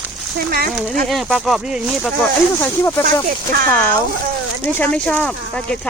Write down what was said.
ใช่ไหม เออนี่เออปลากรอบนี่อย่างนี้ปลากรอบอันนี้สงสัยที่ว่าปลา ปลาเกล็ด เกล็ดขาว เออ นี่ฉันไม่ชอบปลาเกล็ด